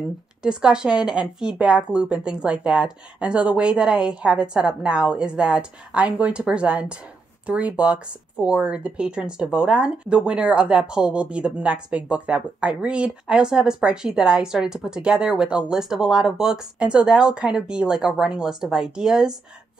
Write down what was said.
discussion and feedback loop and things like that. And so the way that I have it set up now is that I'm going to present 3 books for the patrons to vote on. The winner of that poll will be the next big book that I read. I also have a spreadsheet that I started to put together with a list of a lot of books. And so that'll kind of be like a running list of ideas.